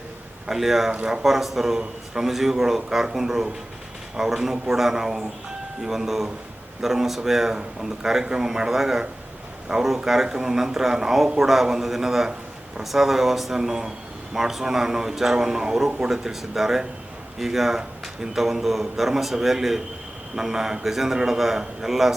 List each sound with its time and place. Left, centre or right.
0.4 s speech: centre
0.9 s speech: centre
1.2 s a man's voice: centre